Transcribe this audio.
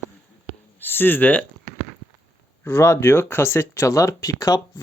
Sizde radyo, kaset çalar, pick-up.